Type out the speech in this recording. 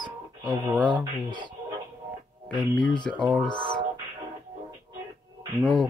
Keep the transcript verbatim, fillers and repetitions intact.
of rappers and music artists. No.